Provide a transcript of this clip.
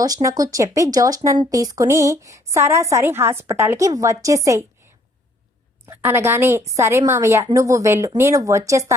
జ్యోత్స్నకు చెప్పి జ్యోత్స్నను తీసుకుని సరాసరి హాస్పిటల్కి వచ్చేసేయ్ అనగానే, సరే మామయ్య నువ్వు వెళ్ళు, నేను వచ్చేస్తాను.